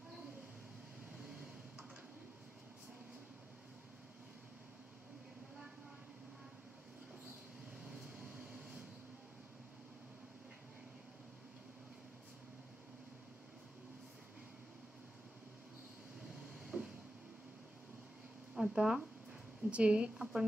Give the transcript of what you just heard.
आता जे आपण.